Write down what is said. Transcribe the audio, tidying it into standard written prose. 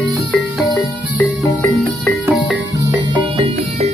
(no speech)